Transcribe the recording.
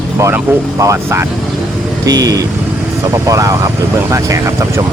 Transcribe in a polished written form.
บ่อน้ำพุประวัติศาสตร์ ที่สปปลาวครับหรือเมืองท่าแขกครับท่านผู้ชม